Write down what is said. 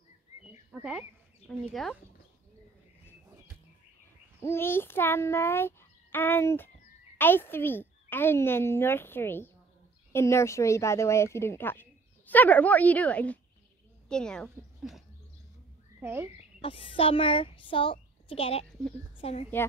Okay, on you go. Me, Summer, and I three, and the nursery. In nursery, by the way, if you didn't catch. Summer, what are you doing? You know. Okay. A somersault. To get it? Summer. Yeah.